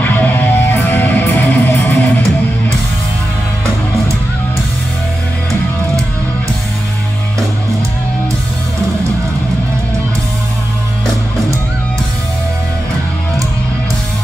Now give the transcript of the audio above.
(no speech)